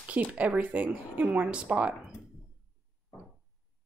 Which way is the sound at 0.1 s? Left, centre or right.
Centre.